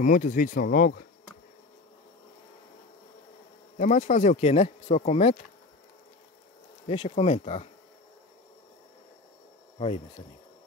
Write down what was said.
Muitos vídeos são longos. É mais fazer o que, né? A pessoa comenta. Deixa comentar. Aí, meus amigos.